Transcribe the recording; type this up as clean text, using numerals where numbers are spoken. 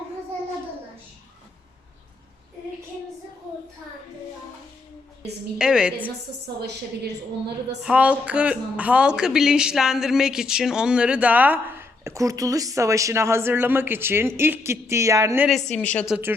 Hazırladılar. Ülkemizi kurtardılar. Milletle nasıl savaşabiliriz? Onları da savaşa katmamız Halkı bilinçlendirmek için, onları da Kurtuluş Savaşı'na hazırlamak için ilk gittiği yer neresiymiş Atatürk?